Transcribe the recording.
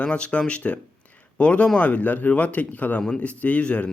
Açıklamıştı. Bordo Mavililer Hırvat teknik adamın isteği üzerine.